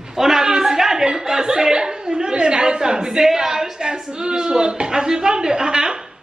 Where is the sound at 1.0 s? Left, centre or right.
Centre.